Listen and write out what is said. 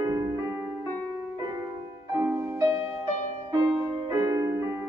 (no speech)